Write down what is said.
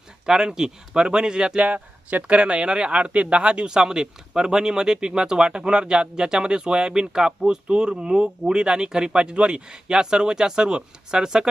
कारण की परभणी जिल्ह्यातल्या शेतकऱ्यांना येणाऱ्या 8 ते 10 दिवसामध्ये परभणीमध्ये पीक विम्याचं वाटप होणार, ज्याच्यामध्ये सोयाबीन, कापूस, तूर, मूग, उडीद आणि खरीपाची ज्वारी या सर्वच्या सर्व सरसकट.